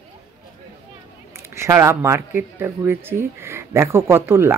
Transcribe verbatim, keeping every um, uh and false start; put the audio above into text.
সারা মার্কেটটা ঘুরেছি। দেখো কত।